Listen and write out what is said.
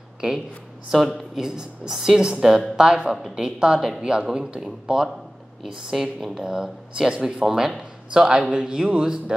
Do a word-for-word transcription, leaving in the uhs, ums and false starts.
Okay, so is, since the type of the data that we are going to import is saved in the C S V format, so I will use the